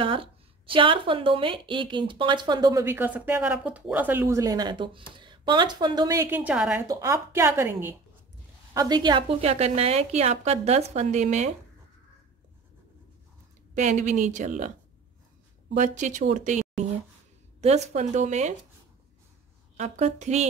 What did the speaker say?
4 फंदों में 1 इंच, 5 फंदों में भी कर सकते हैं अगर आपको थोड़ा सा लूज लेना है तो। 5 फंदों में 1 इंच आ रहा है तो आप क्या करेंगे? अब देखिए आपको क्या करना है कि आपका 10 फंदे में पेन भी नहीं चल रहा, बच्चे छोड़ते ही नहीं है। 10 फंदों में आपका 3